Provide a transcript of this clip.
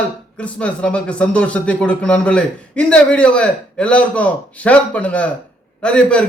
Christmas நமக்கு சந்தோஷத்தை கொடுக்கும். நண்பர்களே, இந்த வீடியோவை எல்லாருக்கும் ஷேர் பண்ணுங்க. நிறைய பேருக்கு.